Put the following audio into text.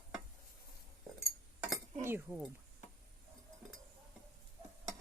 Бігом.